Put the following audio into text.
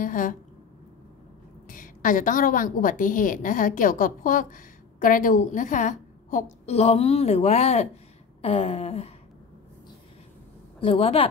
นะคะ อาจจะต้องระวังอุบัติเหตุนะคะ เกี่ยวกับพวกกระดูกนะคะหกล้มหรือว่าแบบ